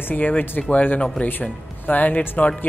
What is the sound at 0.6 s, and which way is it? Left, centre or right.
Speech, left.